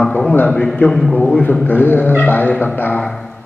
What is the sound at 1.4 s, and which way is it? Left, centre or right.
A man's voice, left.